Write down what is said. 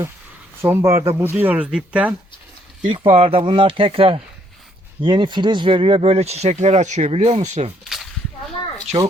Sonbaharda buduyoruz dipten. İlkbaharda bunlar tekrar yeni filiz veriyor, böyle çiçekler açıyor, biliyor musun? Çok.